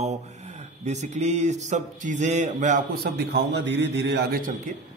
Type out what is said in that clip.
Basically सब चीज़ें मैं आपको सब दिखाऊंगा धीरे धीरे आगे चल के।